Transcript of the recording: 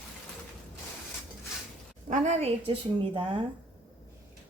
까나리 액젓입니다.